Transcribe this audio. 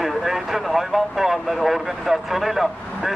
Evcil Hayvan Fuarları organizasyonuyla.